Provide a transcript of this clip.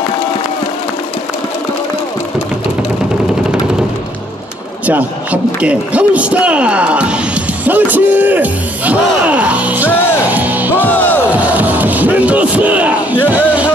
자, 함께 가봅시다. 다 같이 하! 멘도스!